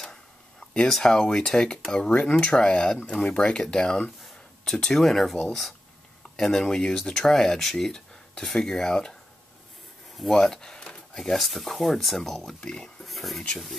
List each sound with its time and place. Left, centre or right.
0.0 s a sound: centre
1.9 s speech: centre
10.1 s speech: centre
12.5 s speech: centre
13.0 s speech: centre